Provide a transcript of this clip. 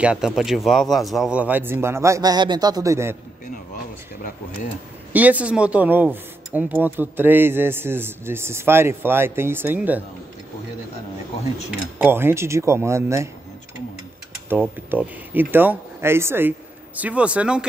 Que é a tampa de válvula, as válvulas vai desembanar, vai arrebentar tudo aí dentro. Empena a válvula, se quebrar a correia. E esses motor novo, 1.3, esses Firefly, tem isso ainda? Não, não tem correia dentada não, é correntinha. Corrente de comando, né? Corrente de comando. Top, top. Então, é isso aí. Se você não quer